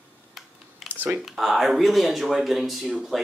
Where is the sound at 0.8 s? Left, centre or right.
Right.